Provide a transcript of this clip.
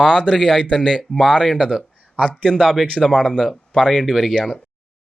മാതൃകയായി തന്നെ മാറേണ്ടത് അത്യന്താപേക്ഷിതമാണെന്ന് പറയേണ്ടി വരികയാണ്.